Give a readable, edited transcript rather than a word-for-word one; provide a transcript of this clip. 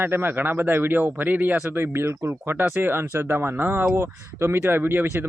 ટાઈમમાં ઘણા બધા વિડીયો ફરી રહ્યા છે, તો એ બિલકુલ ખોટા છે, અંધશ્રદ્ધામાં ન આવો. તો મિત્રો, આ વિડીયો વિશે.